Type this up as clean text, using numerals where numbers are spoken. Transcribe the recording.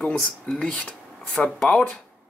Licht verbaut.